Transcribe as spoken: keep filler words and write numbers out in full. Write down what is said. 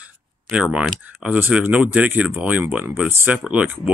Never mind. I was gonna say there's no dedicated volume button, but it's separate. Look,